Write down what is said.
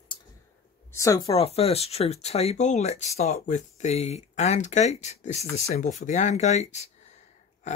So for our first truth table, let's start with the AND gate. This is the symbol for the AND gate.